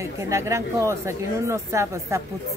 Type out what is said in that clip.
Che è una gran cosa, chi nun 'o ssape sta puzzanno.